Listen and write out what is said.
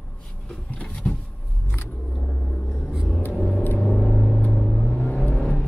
(no speech)